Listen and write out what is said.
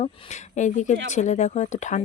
এইদিকে ছেলে দেখো এত ঠান্ডা।